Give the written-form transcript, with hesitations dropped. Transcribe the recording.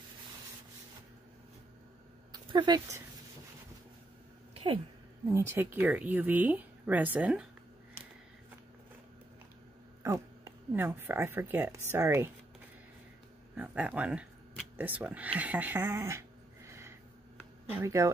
Perfect. Okay, then you take your UV resin. Oh, no, I forget. Sorry. Not that one. This one. There we go.